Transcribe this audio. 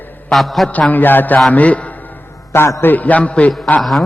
ปัพพัชชังยาจามิ ตติยัมปิอหัง